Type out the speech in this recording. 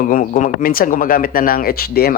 Minsan gumagamit na ng HDMI.